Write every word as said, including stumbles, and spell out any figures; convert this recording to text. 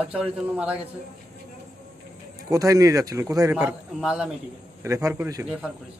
বাচ্চার জন্য মারা গেছে। কোথায় নিয়ে যাচ্ছিলেন? কোথায় refer? Malda medical. Refer করেছিল? রেফার করেছে।